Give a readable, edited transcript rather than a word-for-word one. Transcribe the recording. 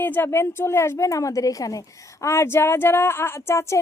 যাবেন, চলে আসবেন আমাদের এখানে। আর যারা যারা চাচ্ছেন।